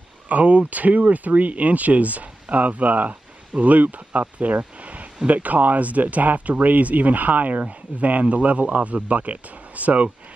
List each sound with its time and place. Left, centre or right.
0.3 s speech: right
7.5 s speech: right